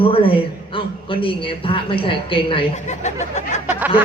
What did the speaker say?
เพราะอะไร เอ้าก็นี่ไงพระไม่ใช่เกงใน